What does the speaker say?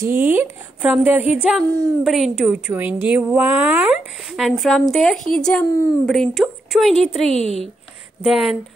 From there he jumped into 21, and from there he jumped into 23. Then